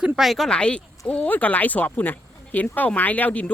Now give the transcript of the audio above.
ขึ้นไปก็หลายโอ้ยก็หลายสอบพุ่นนะเห็นเป้าหมายแล้วดิน